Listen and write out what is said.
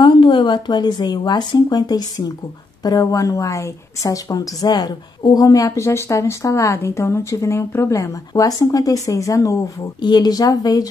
Quando eu atualizei o A55 para o One UI 7.0, o Home App já estava instalado, então não tive nenhum problema. O A56 é novo e ele já veio de